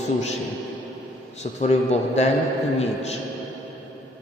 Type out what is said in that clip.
Суші. Сотворив Бог день і ніч.